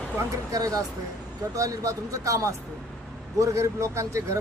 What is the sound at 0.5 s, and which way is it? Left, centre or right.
A man's voice, right.